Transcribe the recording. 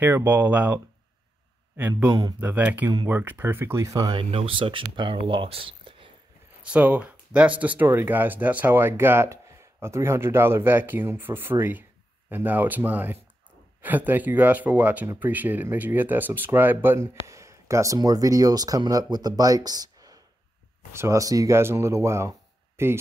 hairball out, and boom, the vacuum works perfectly fine. No suction power loss. So that's the story, guys. That's how I got a $300 vacuum for free, and now it's mine. Thank you guys for watching. Appreciate it. Make sure you hit that subscribe button. Got some more videos coming up with the bikes. So I'll see you guys in a little while. Peace.